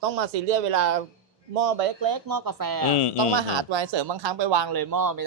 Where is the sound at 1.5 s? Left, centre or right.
Right.